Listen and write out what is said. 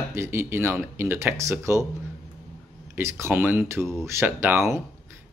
In the tech circle, it's common to shut down.